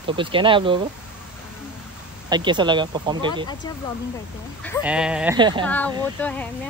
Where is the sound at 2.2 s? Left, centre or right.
Centre.